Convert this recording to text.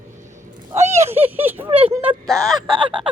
Ay, friend na ta.